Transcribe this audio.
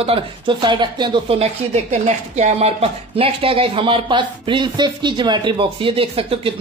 बता रहा हूं। तो साइड रखते हैं दोस्तों, नेक्स्ट चीज देखते हैं। नेक्स्ट क्या है हमारे पास। नेक्स्ट है गाइस हमारे पास प्रिंसेस की ज्योमेट्री बॉक्स। ये देख सकते हो कितना।